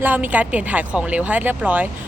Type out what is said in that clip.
เรามีการเปลี่ยนถ่ายของเหลวให้เรียบร้อย